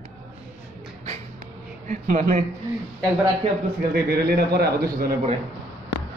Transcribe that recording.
মানে একবার আটকে আপনার সিরিয়াল থেকে বেরোলে না, পরে আবার 200 জনের পরে।